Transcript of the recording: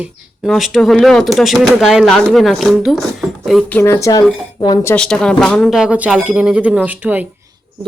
নষ্ট হলেও অতটা অসুবিধা গায়ে লাগবে না, কিন্তু ওই কেনা চাল 50 টাকা না 52 টাকা করে চাল কিনে এনে যদি নষ্ট হয়।